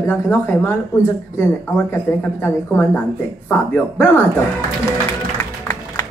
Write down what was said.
Bedanke noch einmal unser Kapitän, our captain, capitano, il comandante Fabio Bramato.